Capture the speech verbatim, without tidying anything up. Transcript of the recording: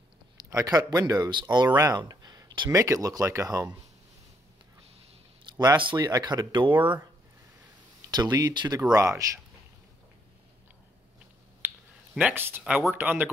I cut windows all around to make it look like a home. Lastly, I cut a door to lead to the garage. Next, I worked on the